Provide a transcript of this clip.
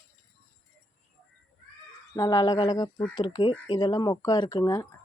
நல்லா அழகழகாக பூத்துருக்கு. இதெல்லாம் மொக்கா இருக்குங்க.